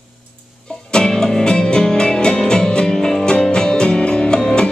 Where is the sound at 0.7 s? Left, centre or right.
Centre.